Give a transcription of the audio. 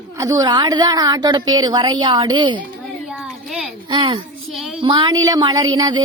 அது ஒரு ஆடுதான், ஆனா ஆட்டோட பேரு வரையாடு. மாநில மலர் என்னது?